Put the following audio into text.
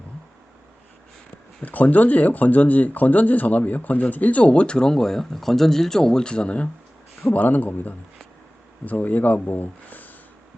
건전지예요. 건전지 전압이에요. 건전지 1.5V 그런 거예요. 건전지 1.5V잖아요. 그거 말하는 겁니다. 그래서 얘가 뭐.